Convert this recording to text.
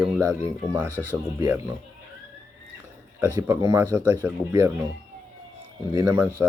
Laging umasa sa gobyerno. Kasi pag umasa tayo sa gobyerno, hindi naman sa